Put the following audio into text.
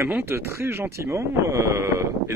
Elle monte très gentiment. Et